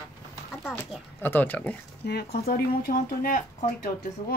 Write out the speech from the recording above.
お父ちゃん。お父ちゃんね。ね、飾りもちゃんとね、書いてあってすごい。